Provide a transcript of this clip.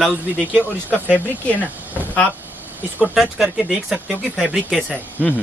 Blouse भी देखिए, और इसका फैब्रिक ही है ना, आप इसको टच करके देख सकते हो कि फैब्रिक कैसा है।